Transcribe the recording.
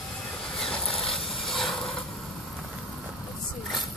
Let's see.